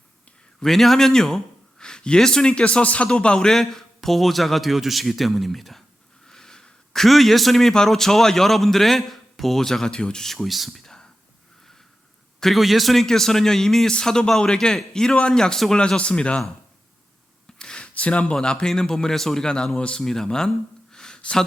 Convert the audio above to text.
왜냐하면요, 예수님께서 사도 바울의 보호자가 되어주시기 때문입니다. 그 예수님이 바로 저와 여러분들의 보호자가 되어주시고 있습니다. 그리고 예수님께서는요, 이미 사도 바울에게 이러한 약속을 하셨습니다. 지난번 앞에 있는 본문에서 우리가 나누었습니다만 사도